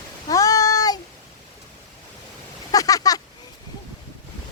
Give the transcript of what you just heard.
Hi!